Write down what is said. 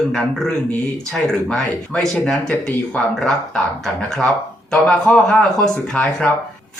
นั้นเรื่องนี้ใช่หรือไม่ ไม่เช่นนั้นจะตีความรักต่างกันนะครับ ต่อมาข้อ 5 ข้อสุดท้ายครับ